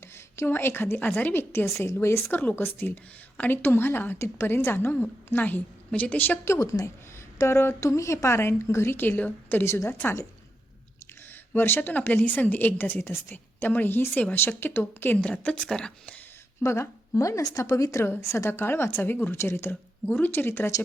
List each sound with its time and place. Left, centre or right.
0.3 s a woman's voice: left
2.3 s a woman's voice: left
6.4 s a woman's voice: left
7.3 s a woman's voice: left
7.9 s a woman's voice: left
11.5 s a woman's voice: left
11.8 s a woman's voice: left
15.2 s a woman's voice: centre
16.6 s a woman's voice: left
18.0 s a woman's voice: left
18.6 s a woman's voice: left
20.1 s a woman's voice: left